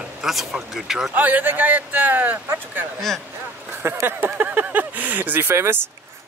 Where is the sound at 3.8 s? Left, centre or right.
Right.